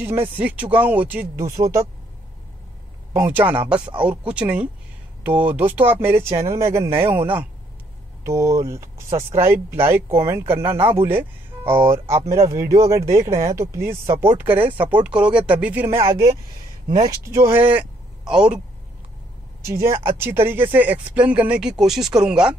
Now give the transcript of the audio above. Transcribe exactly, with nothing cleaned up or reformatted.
चीज़ मैं सीख चुका हूँ वो चीज़ दूसरों तक पहुँचाना, बस और कुछ नहीं। तो दोस्तों आप मेरे चैनल में अगर नए हो ना तो subscribe, like, comment करना ना भूले। और आप मेरा वीडियो अगर देख रहे हैं तो प्लीज़ सपोर्ट करें। सपोर्ट करोगे तभी फिर मैं आगे नेक्स्ट जो है और चीज़ें अच्छी तरीके से एक्सप्लेन करने की कोशिश करूंगा।